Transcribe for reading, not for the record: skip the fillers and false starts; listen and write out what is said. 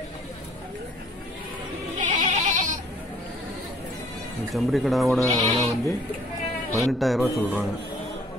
இந்த செம்பரி கடாவோட விலை வந்து 18,000 ரூபா சொல்கிறாங்க.